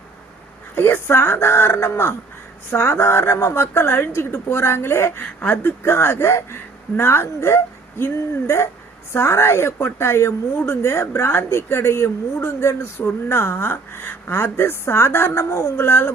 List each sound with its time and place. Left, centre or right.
0.8 s speech: left